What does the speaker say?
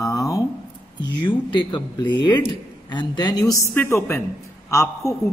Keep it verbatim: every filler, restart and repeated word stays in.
Now you take a blade and then you split open. आपको।